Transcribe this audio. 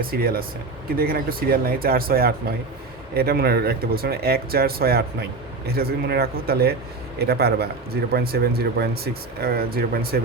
Serial আছে, কিন্তু এখানে একটা সিরিয়াল নাই, 4 6 8 9। এটা মনে রাখতে বলছে, মানে 1 4 6 8 9। এটা যদি মনে রাখো তাহলে এটা পারবা। 0.7, 0.6, 0.7।